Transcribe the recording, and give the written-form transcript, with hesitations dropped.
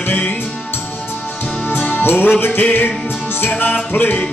Me. Oh, the games that I play.